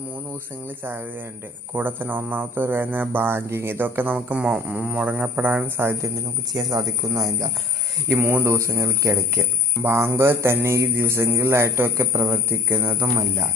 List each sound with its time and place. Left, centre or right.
1.7 s speech: right
6.5 s speech: right
8.1 s speech: right